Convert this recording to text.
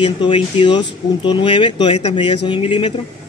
122.9, todas estas medidas son en milímetros.